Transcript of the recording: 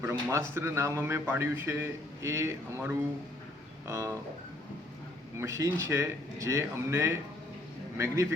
બ્રહ્માસ્ત્ર નામ અમે પાડ્યું છે. એ અમારું મશીન છે જે અમને મેગ્નિફિકેશન.